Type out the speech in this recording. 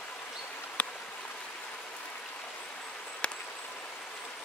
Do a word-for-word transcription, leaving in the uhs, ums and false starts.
(no speech)